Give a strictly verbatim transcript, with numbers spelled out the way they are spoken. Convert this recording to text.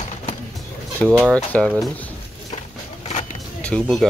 Two R X sevens, two Bugatti.